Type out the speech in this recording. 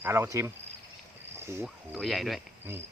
อ่ะลองชิม โหตัวใหญ่ด้วย นี่